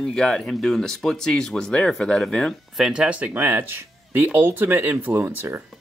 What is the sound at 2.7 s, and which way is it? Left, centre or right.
Speech, centre.